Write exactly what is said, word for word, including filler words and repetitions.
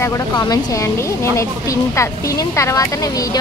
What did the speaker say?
కూడా కామెంట్ చేయండి. నేను తింటా తినిన తర్వాతనే వీడియో.